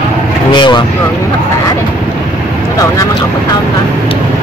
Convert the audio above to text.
Nghêu à? Rồi hấp sả đi. Cái đồ Nam ăn ốc có thơm ta.